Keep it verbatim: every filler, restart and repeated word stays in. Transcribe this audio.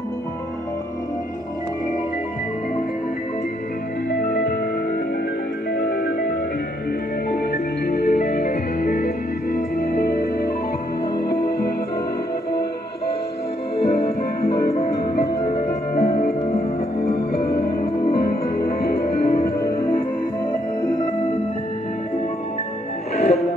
ชมแล้ว